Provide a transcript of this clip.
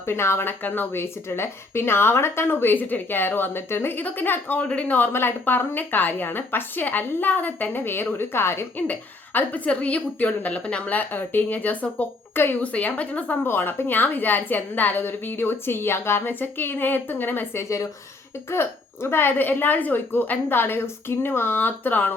പിന്നെ ആവണക്കെണ്ണ ഉപയോഗിച്ചിട്ടുണ്ട്. പിന്നെ ആവണക്കെണ്ണ ഉപയോഗിച്ചിട്ട് എനിക്ക് ഹെയർ വന്നിട്ടുണ്ട്. ഇതൊക്കെ ഞാൻ ഓൾറെഡി നോർമലായിട്ട് പറഞ്ഞ കാര്യമാണ്. പക്ഷേ അല്ലാതെ തന്നെ വേറൊരു കാര്യം ഉണ്ട്. അതിപ്പോൾ ചെറിയ കുട്ടികളുണ്ടല്ലോ, അപ്പം നമ്മളെ ടീനേജേഴ്സൊക്കെ യൂസ് ചെയ്യാൻ പറ്റുന്ന സംഭവമാണ്. അപ്പം ഞാൻ വിചാരിച്ചു എന്തായാലും അതൊരു വീഡിയോ ചെയ്യാം. കാരണം വെച്ചാൽ നേരത്തെ ഇങ്ങനെ മെസ്സേജ് തരും എനിക്ക്, അതായത് എല്ലാവരും ചോദിക്കൂ എന്താണ് സ്കിന്ന് മാത്രമാണോ?